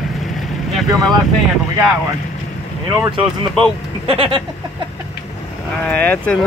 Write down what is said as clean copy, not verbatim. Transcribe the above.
Can't feel my left hand, but we got one. Ain't over till it's in the boat. That's in.